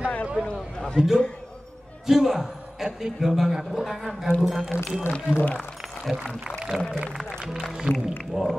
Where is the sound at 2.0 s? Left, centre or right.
Centre.